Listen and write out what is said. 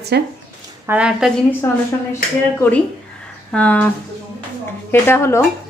আর একটা জিনিস তোমাদের সঙ্গে শেয়ার করি, এটা হলো।